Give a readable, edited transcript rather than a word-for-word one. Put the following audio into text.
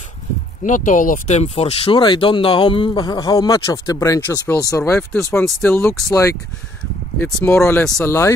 Not all of them for sure. I don't know how much of the branches will survive. This one still looks like it's more or less alive.